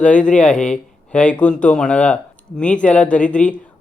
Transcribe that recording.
दरिद्री आहे हे ऐकून तो म्हणाला, मी त्याला दरिद्री.